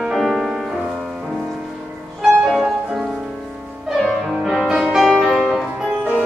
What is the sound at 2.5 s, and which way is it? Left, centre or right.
Music, centre.